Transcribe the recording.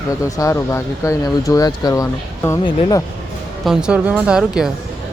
તો સારું, બાકી કંઈ નહીં, હવે જોયા જ કરવાનું. મમ્મી, લઈ લો, 300 રૂપિયામાં સારું કહેવાય.